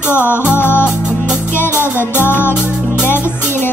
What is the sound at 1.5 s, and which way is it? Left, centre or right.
Music, left.